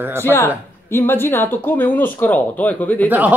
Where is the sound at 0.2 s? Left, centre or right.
Left.